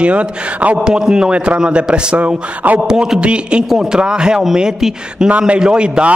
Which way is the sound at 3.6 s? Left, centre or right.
Centre.